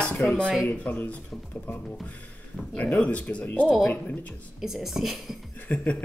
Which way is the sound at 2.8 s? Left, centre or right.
Left.